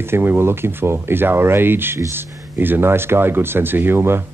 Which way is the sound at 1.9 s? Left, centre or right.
Right.